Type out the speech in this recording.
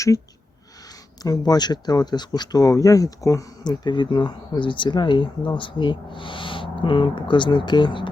Як бачите, от я скуштував ягідку, відповідно, звідсіля і дав свої показники.